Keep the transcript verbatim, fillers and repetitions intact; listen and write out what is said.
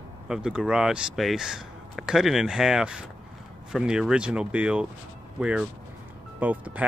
Of the garage space. I cut it in half from the original build where both the